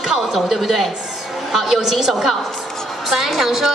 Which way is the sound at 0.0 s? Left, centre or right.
Centre.